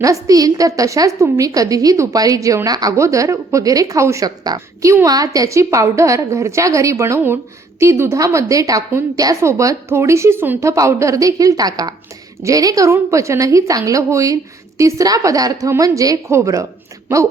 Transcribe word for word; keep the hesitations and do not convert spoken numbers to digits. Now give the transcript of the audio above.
नसतील तर तशाच तुम्ही कधीही दुपारी जेवणा अगोदर वगैरे खाऊ शकता किंवा त्याची पावडर घरच्या घरी बनवून ती दुधामध्ये टाकून त्यासोबत थोडीशी सुंठ पावडर देखील टाका, जेणेकरून पचनही चांगलं होईल. तिसरा पदार्थ म्हणजे खोबरं. मग.